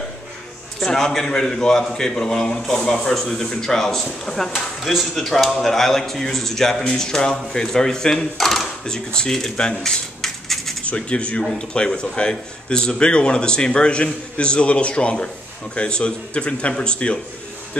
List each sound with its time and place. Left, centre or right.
0.7 s a man's voice: centre
10.2 s a sound: centre
10.8 s a man's voice: left